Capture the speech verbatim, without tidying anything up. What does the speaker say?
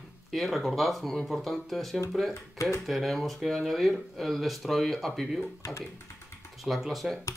Y recordad, muy importante siempre, que tenemos que añadir el destroy A P I view aquí, que es la clase.